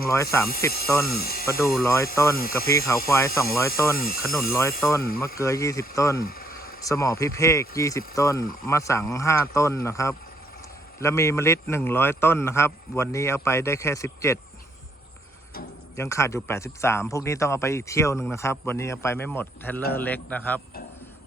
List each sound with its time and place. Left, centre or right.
0.1 s speech: centre
1.1 s speech: left
1.5 s speech: centre
2.3 s speech: left
2.6 s speech: centre
3.9 s speech: left
4.2 s speech: centre
6.2 s a sound: left
6.8 s speech: centre
16.0 s a man's voice: centre